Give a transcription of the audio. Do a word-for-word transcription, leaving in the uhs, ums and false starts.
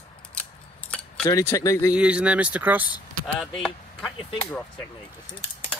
Is there any technique that you're using there, Mister Cross? Uh, the cut your finger off technique, this is.